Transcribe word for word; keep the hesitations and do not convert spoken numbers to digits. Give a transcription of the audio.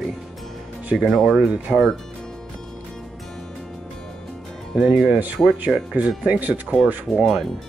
So you're gonna order the tart, and then you're gonna switch it because it thinks it's course one.